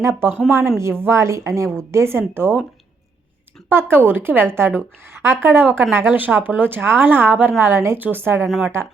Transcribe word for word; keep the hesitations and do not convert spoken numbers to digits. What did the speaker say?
బహుమానం ఇవ్వాలి అనే ఉద్దేశంతో పక్క ఊరికి వెళ్తాడు. అక్కడ ఒక నగల షాపులో చాలా ఆభరణాలు అనేవి చూస్తాడనమాట.